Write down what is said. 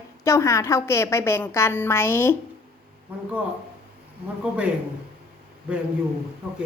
เจ้าหาเถ้าแก่ไปแบ่งกันไหม มันก็แบ่งอยู่เถ้าแก่